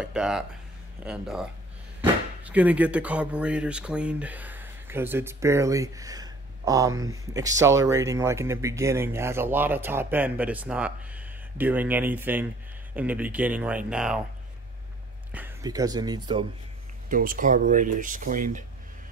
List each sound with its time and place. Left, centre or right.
0.0 s speech: centre
15.3 s speech: centre
17.1 s speech: right